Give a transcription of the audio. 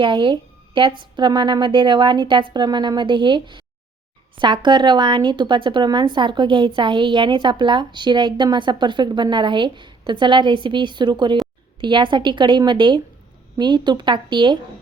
आहे. त्याच प्रमाणामध्ये रवा आणि त्याच प्रमाणामध्ये हे साखर, रवा आणि तुपाचं प्रमाण सारखं घ्यायचं आहे. यानेच आपला शिरा एकदम असा परफेक्ट बनणार आहे. तर चला रेसिपी सुरू करूया. तर यासाठी कढईमध्ये मी तूप टाकते.